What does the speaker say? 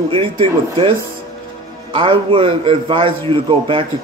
Anything with this, I would advise you to go back to